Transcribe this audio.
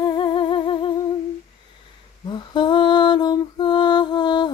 Mahalomcha.